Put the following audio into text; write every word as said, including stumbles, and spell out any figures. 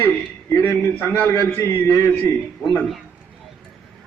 ఏడెనిమిది సంఘాలు కలిసి ఈ ఏఏసీ ఉన్నది.